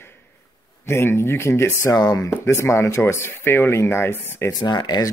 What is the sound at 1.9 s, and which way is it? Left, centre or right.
Speech, left.